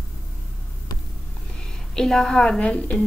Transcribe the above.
إلى هذا.